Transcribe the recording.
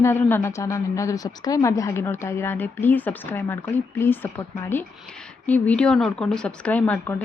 ಏನಾದರೂ ನನ್ನ ಚಾನಲ್ ಏನಾದರೂ ಸಬ್ಸ್ಕ್ರೈಬ್ ಮಾಡದೆ ಹಾಗೆ ನೋಡ್ತಾ ಇದ್ದೀರಾ ಅಂದರೆ ಪ್ಲೀಸ್ ಸಬ್ಸ್ಕ್ರೈಬ್ ಮಾಡ್ಕೊಳ್ಳಿ, ಪ್ಲೀಸ್ ಸಪೋರ್ಟ್ ಮಾಡಿ. ನೀವು ವಿಡಿಯೋ ನೋಡಿಕೊಂಡು ಸಬ್ಸ್ಕ್ರೈಬ್ ಮಾಡಿಕೊಂಡ್ರೆ.